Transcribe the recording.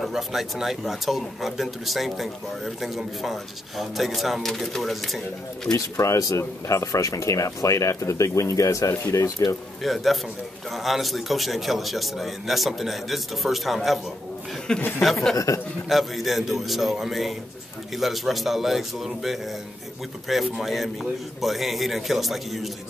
A rough night tonight, but I told him I've been through the same things, Bart. Everything's gonna be fine. Just take your time. We're gonna get through it as a team. Were you surprised at how the freshmen came out and played after the big win you guys had a few days ago? Yeah, definitely. Honestly, Coach didn't kill us yesterday, and that's something that this is the first time ever, ever, ever he didn't do it. So, I mean, he let us rest our legs a little bit, and we prepared for Miami, but he didn't kill us like he usually